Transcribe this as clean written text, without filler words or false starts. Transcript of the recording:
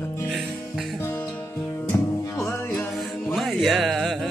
Милая моя.